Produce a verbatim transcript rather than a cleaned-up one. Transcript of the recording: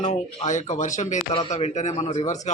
మనం ఆ యొక్క వర్షం పోయిన తర్వాత వెంటనే మనం రివర్స్గా.